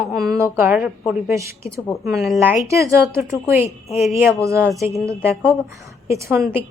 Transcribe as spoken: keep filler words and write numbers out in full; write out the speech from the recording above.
অন্ধকার পরিবেশ, কিছু মানে লাইটের যতটুকু এরিয়া বোঝা যাচ্ছে, কিন্তু দেখো পেছন দিক।